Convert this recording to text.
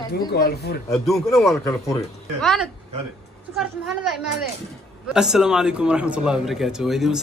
Adduunka waa la furi. Adduunka dhan waa la kala furi. Waanad sukarta maxaanada imaadee. Asalaamu calaykum waraxmat ullahi wabarakaatu. Waa idin.